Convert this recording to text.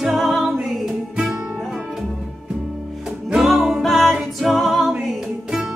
Told me, no, nobody told me.